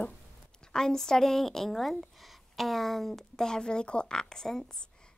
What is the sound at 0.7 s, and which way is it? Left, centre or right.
A woman's voice, centre.